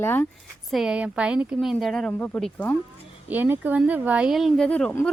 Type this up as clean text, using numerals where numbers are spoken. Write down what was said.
So என் பையனுக்குமே இந்த இடம் ரொம்ப பிடிக்கும். எனக்கு வந்து வயலுங்கிறது ரொம்ப.